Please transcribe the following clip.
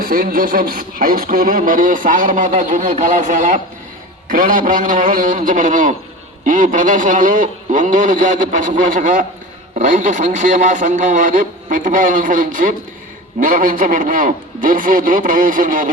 Saint Joseph's high school మరియు Sagarmatha junior కళాశాల క్రీడా ప్రాంగణంలో నిర్వహించబడును. ఈ ప్రదర్శనలు ఒంగోలు జాతి పశుపోషక రైతు సంక్షేమ సంఘం వారి ప్రతిపాదన అనుసరించి నిర్వహించబడును. జెర్సీ ఎద్దులు ప్రవేశం లేదు.